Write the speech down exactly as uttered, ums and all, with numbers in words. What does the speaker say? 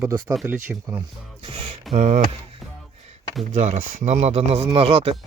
Достати лічинку нам. Е, зараз. Нам треба нажати.